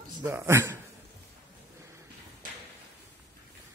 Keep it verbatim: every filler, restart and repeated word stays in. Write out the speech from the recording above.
Да.